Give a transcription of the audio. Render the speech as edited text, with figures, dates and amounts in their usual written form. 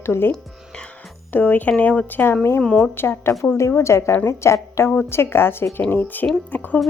তুলি। তো এখানে হচ্ছে আমি মোট 4টা ফুল দিব, যার কারণে 4টা হচ্ছে গাছ এঁকে নিচ্ছি। খুবই।